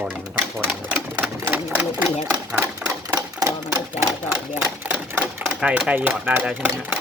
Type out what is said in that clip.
คนมันต้องคน มันละเอียด ครับ พอมันกระจายก็เดี๋ยว ใกล้ใกล้หยอดได้แล้วใช่ไหมฮะ